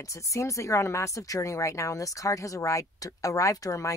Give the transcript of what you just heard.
It seems that you're on a massive journey right now, and this card has arrived to remind